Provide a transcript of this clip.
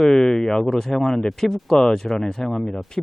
약으로 사용하는데 피부과 질환에 사용합니다.